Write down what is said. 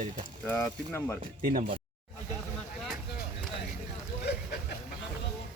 এটা 3 নাম্বার। 3 নম্বর।